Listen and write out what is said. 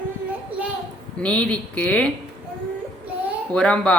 நீதிக்கு புறம்பாக.